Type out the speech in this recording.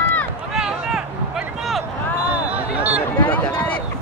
Nothing, nothing, nothing. You got that.